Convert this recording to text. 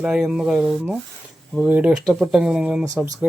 എന്ന് കരുതുന്നു. അപ്പോൾ വീഡിയോ ഇഷ്ടപ്പെട്ടെങ്കിൽ നിങ്ങളൊന്ന് സബ്സ്ക്രൈബ്.